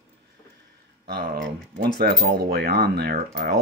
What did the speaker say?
Once that's all the way on there, I